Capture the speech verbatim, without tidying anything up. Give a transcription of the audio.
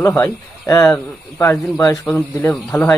হয়, পাঁচ দিন বয়স পর্যন্ত দিলে ভালো হয়।